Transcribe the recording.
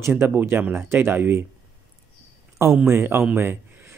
ချင်းတက်ဖို့ကြမလားကြိုက်တာရွေးအောင်မယ်အောင်မယ်။